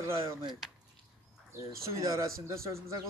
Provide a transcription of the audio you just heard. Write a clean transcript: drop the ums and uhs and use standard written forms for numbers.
Rayonu Su İdarəsində sözümüzə.